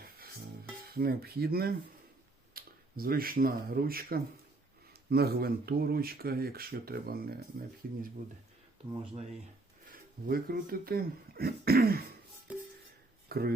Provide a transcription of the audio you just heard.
Необхідне. Зручна ручка, на гвинту ручка, якщо треба, необхідність буде, то можна її викрутити.